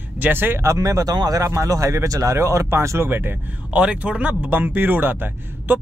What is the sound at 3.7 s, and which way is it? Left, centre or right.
Speech, centre.